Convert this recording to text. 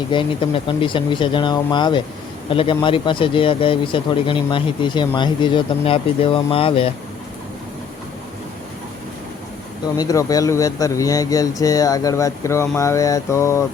ગાયની તમને કન્ડિશન વિશે જણાવવામાં આવે, એટલે કે મારી પાસે જે આ ગાય વિશે થોડી ઘણી માહિતી છે, માહિતી જો તમને આપી દેવામાં આવે તો મિત્રો, પહેલું વેતર વિહાઈ ગયેલ છે. આગળ વાત કરવામાં આવે તો.